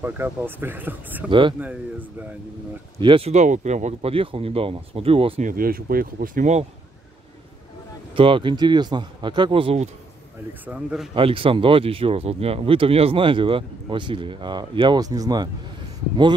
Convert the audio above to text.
Покапал, спрятался Да? под навес, да, немножко. Я сюда вот прям подъехал недавно, смотрю, вас нет. Я еще поехал, поснимал. Так, интересно. А как вас зовут? Александр. Александр, давайте еще раз. Вот вы-то меня знаете, да, Василий? А я вас не знаю. Может,